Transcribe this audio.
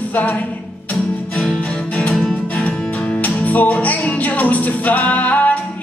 Fly. For angels to fly.